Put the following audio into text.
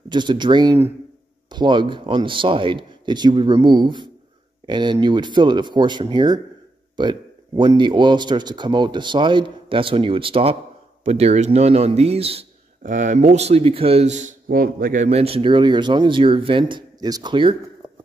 just a drain plug on the side that you would remove, and then you would fill it, of course, from here. But when the oil starts to come out the side, that's when you would stop. But there is none on these, mostly because, well, like I mentioned earlier, as long as your vent is clear,